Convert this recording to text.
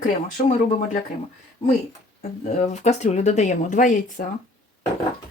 Крема. Що ми робимо для крема? Ми в кастрюлю додаємо 2 яйця.